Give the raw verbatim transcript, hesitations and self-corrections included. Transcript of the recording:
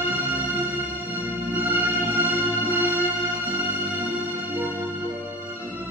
(no speech)